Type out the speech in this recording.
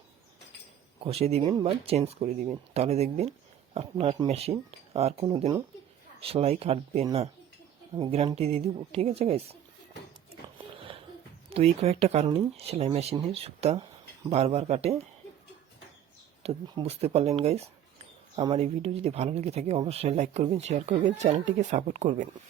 ঘষে দিবেন বা চেঞ্জ করে দিবেন, তাহলে দেখবেন আপনার মেশিন আর কোনোদিনও সেলাই কাটবে না, আমি গ্যারান্টি দিয়ে দেবো, ঠিক আছে গাইস? তো এই কয়েকটা কারণেই সেলাই মেশিনের সুতা বারবার কাটে। তো বুঝতে পারলেন গাইস। আমার এই ভিডিও যদি ভালো লেগে থাকে অবশ্যই লাইক করবেন, শেয়ার করবেন, চ্যানেলটিকে সাপোর্ট করবেন।